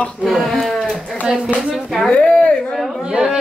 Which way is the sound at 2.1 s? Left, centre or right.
Left.